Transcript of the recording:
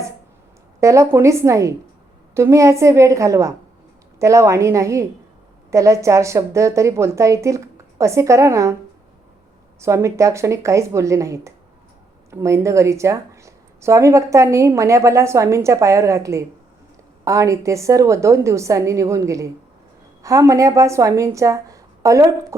त्याला कुणीच नाही. तुम्ही याचे वेड घालवा. त्याला वाणी नाही, त्याला चार शब्द तरी बोलता येतील असे करा ना. स्वामी त्या क्षणी काहीच बोलले नाहीत. मैंदगरीच्या स्वामी भक्तांनी मन्याबाला स्वामींच्या पायावर घातले आणि ते सर्व 2 दिवसांनी निघून गेले. हा मन्याबा स्वामींच्या अलौकिक.